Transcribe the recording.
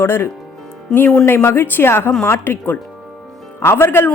தொடரு. நீ உன்னை மகிழ்ச்சியாக மாற்றிக்கொள். அவர்கள்.